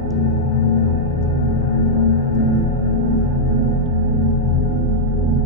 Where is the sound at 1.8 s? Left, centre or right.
Left.